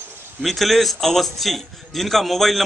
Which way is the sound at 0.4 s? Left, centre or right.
Centre.